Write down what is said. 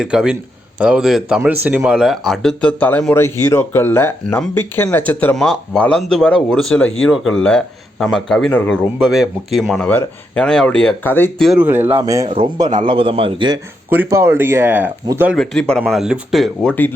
கவின், அதாவது தமிழ் சினிமாவில் அடுத்த தலைமுறை ஹீரோக்களில் நம்பிக்கை நட்சத்திரமாக வளர்ந்து வர ஒரு சில ஹீரோக்களில் நம்ம கவிஞர்கள் ரொம்பவே முக்கியமானவர். ஏன்னா அவருடைய கதை தேர்வுகள் எல்லாமே ரொம்ப நல்ல விதமாக இருக்குது. குறிப்பாக அவருடைய முதல் வெற்றி படமான லிஃப்ட்டு ஓடிடி.